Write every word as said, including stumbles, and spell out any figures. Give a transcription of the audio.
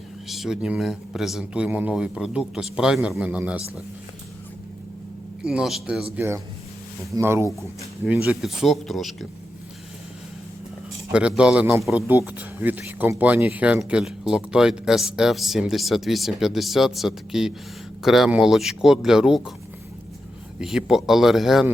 Сьогодні ми презентуємо новий продукт. Ось праймер ми нанесли. Наш Т С Г на руку. Він вже підсох трошки. Передали нам продукт від компанії Henkel Loctite S F сімдесят вісім п'ятдесят. Це такий крем-молочко для рук. Гіпоалерген.